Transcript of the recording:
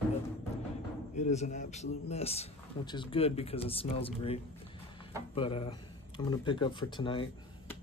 It is an absolute mess, which is good because it smells great. But I'm gonna pick up for tonight.